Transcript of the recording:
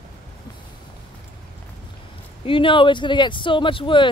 You know it's going to get so much worse.